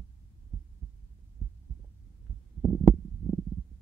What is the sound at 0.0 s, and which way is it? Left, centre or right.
Heart sounds, right.